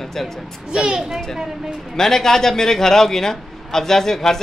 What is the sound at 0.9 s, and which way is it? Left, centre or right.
Speech, right.